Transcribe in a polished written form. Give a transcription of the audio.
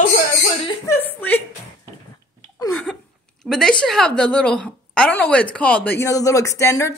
I put it in the sleeve. But they should have the little, I don't know what it's called, but you know the little extender.